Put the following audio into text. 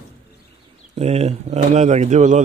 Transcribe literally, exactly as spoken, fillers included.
Yeah, I know they can do a lot.